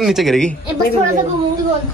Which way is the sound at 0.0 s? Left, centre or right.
Centre.